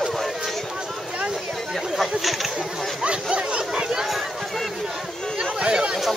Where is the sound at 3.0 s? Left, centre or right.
Right.